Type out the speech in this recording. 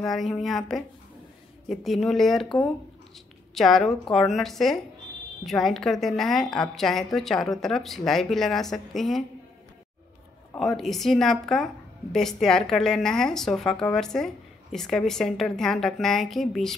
लगा रही हूँ यहाँ पे। ये तीनों लेयर को चारों कॉर्नर से ज्वाइंट कर देना है। आप चाहें तो चारों तरफ सिलाई भी लगा सकती हैं। और इसी नाप का बेस तैयार कर लेना है सोफ़ा कवर से। इसका भी सेंटर ध्यान रखना है कि बीच।